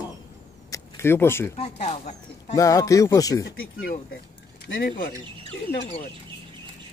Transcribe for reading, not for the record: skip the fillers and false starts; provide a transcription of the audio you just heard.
Ќе ја уплаши. Па ќе ја врти. На, ќе ја уплаши. Се пикни овде. Не ми гори. Не гори.